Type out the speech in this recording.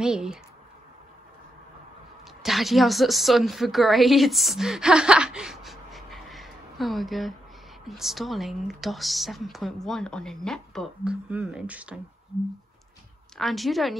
Me. Dad yells at son for grades. Oh my god. Installing DOS 7.1 on a netbook. Interesting. And you don't